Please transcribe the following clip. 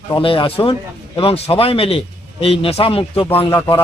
তলে আসুন এবং সবাই মিলে এই নেশামুক্ত বাংলা করা।